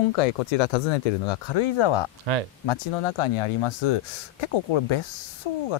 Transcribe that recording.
今回こちら訪ねているのが軽井沢、町の中にあります。結構これ別荘が。